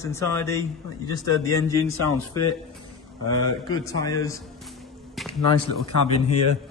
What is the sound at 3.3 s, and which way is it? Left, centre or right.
A man's voice, centre.